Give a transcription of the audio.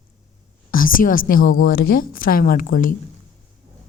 ಹಸಿ ವಾಸನೆ ಹೋಗುವವರೆಗೆ ಫ್ರೈ ಮಾಡ್ಕೊಳ್ಳಿ.